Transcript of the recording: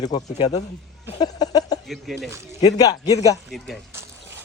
કોક તું કહેતો હતો? ગીત ગઈ લે. ગીત ગા, ગીત ગા. ગીત ગાય.